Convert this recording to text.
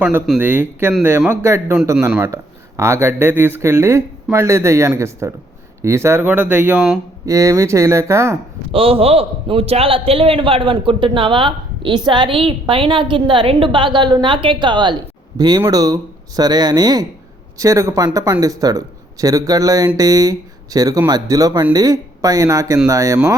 పండుతుంది, కిందేమో గడ్డి ఉంటుందన్నమాట. ఆ గడ్డే తీసుకెళ్ళి మళ్ళీ దెయ్యానికి ఇస్తాడు. ఈసారి కూడా దెయ్యం ఏమీ చేయలేక, ఓహో, నువ్వు చాలా తెలివైన వాడు అనుకుంటున్నావా? ఈసారి పైన కింద రెండు భాగాలు నాకే కావాలి. భీముడు సరే అని చెరుకు పంట పండిస్తాడు. చెరుకు గడ్డలో ఏంటి, చెరుకు మధ్యలో పండి పైన కింద ఏమో.